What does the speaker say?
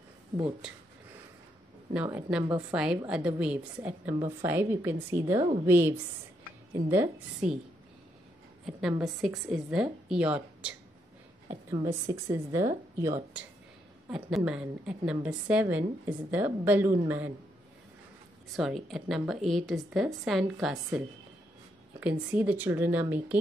Boat. Now at number 5 are the waves. At number 5 you can see the waves in the sea. At number 6 is the yacht. At number 6 is the yacht. At number 7 is the balloon man. Sorry, at number 8 is the sand castle. You can see the children are making.